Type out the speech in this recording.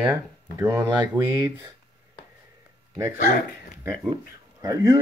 Yeah, growing like weeds. Next week, oops, are you?